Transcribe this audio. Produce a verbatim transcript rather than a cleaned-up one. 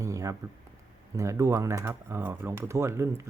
นี่ครับ เหนือดวงนะครับเออหลวงปู่ทวดรุ่น